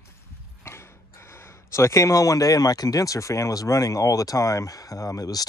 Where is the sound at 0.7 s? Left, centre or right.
Left.